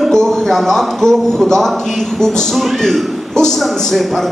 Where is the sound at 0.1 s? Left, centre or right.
Centre.